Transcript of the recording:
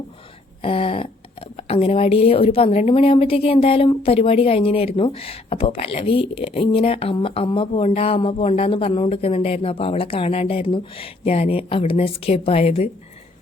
അംഗനവാടിയിൽ ഒരു 12 മണിയാകുമ്പോഴത്തേക്ക് എന്തായാലും പരിപാടി കഴിഞ്ഞിനായിരുന്നു. അപ്പോൾ പല്ലവി ഇങ്ങനെ അമ്മ അമ്മ പോണ്ട അമ്മ പോണ്ടെന്ന് പറഞ്ഞുകൊണ്ട് നിൽക്കുന്നുണ്ടായിരുന്നു. അപ്പോൾ അവളെ കാണാണ്ടായിരുന്നു ഞാൻ അവിടുന്ന് എസ്കേപ്പ് ആയത്.